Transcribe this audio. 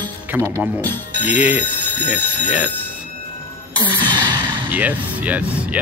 Come on, one more. Yes, yes, yes. Yes, yes, yes.